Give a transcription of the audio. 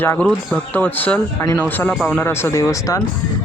जागृत, भक्तवत्सल आणि नवसाला पावणारं असं देवस्थान.